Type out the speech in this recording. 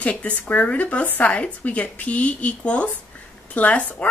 Take the square root of both sides, we get p equals plus or